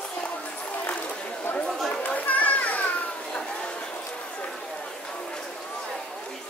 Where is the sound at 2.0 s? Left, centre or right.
Left.